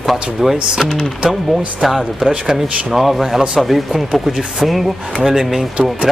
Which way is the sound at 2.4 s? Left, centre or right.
Centre.